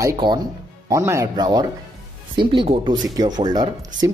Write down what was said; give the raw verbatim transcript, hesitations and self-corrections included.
Icon on my app drawer. Simply go to secure folder. Simply